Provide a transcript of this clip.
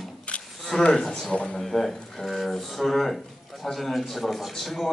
술을 같이 먹었는데 그 술을 사진을 찍어서 친구.